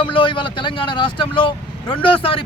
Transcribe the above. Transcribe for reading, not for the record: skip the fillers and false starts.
ఇవాళ తెలంగాణ రాష్ట్రంలో రెండోసారి.